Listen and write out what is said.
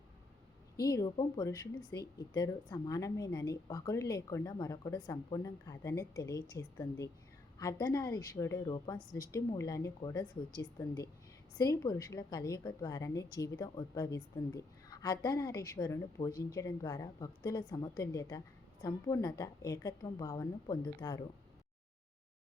ఈ రూపం పురుషులు, స్త్రీ ఇద్దరూ సమానమేనని, ఒకరు లేకుండా మరొకరు సంపూర్ణం కాదని తెలియచేస్తుంది. అర్ధనారీశ్వరుడి రూపం సృష్టి మూలాన్ని కూడా సూచిస్తుంది. స్త్రీ పురుషుల కలయిక ద్వారానే జీవితం ఉద్భవిస్తుంది. అర్ధనారీశ్వరుని పూజించడం ద్వారా భక్తులు సమతుల్యత, సంపూర్ణత, ఏకత్వం భావనను పొందుతారు.